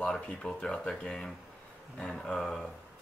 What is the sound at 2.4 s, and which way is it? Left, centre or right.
Speech, centre.